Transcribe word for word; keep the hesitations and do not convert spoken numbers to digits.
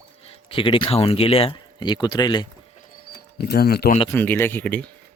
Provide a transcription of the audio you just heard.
खेकडी खाऊन गेल्या, एकूच राहिले मित्रांनो, तोंडातून गेल्या खेकडी.